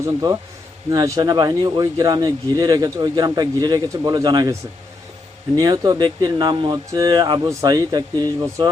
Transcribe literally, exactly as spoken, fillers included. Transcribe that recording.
পর্যন্ত সেনাবাহিনী ওই গ্রামে ঘিরে রেখেছে, ওই গ্রামটা ঘিরে রেখেছে বলে জানা গেছে। নিহত ব্যক্তির নাম হচ্ছে আবু সাইদ, একত্রিশ বছর।